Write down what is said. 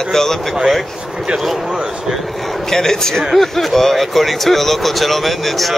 At the Olympic Park. It get a lot worse, yeah. Can it? Yeah. Well, according to a local gentleman, it's